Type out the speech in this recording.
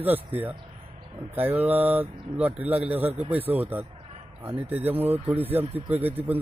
असते. काही वेळा लॉटरी लागल्यासारखे पैसे होतात आणि त्याच्यामुळं थोडीशी आमची प्रगती पण.